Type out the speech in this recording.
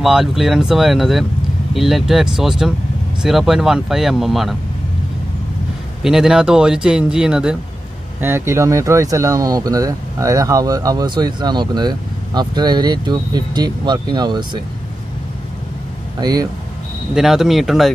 Valve clearance വരുന്നത് ഇൻലെറ്റും എക്സോസ്റ്റും 0.15 mm ആണ്. പിന്നെ ഇതിനകത്ത് ഓയിൽ ചേഞ്ച് ചെയ്യുന്നത് കിലോമീറ്റർ വൈസ് അല്ല നമ്മൾ നോക്കുന്നത്, അതായത് അവേഴ്സ് വൈസാണ് നോക്കുന്നത്. After every 250 working hours. ഈ ഇതിനകത്ത് മീറ്റർ ഉണ്ടായിരിക്കും.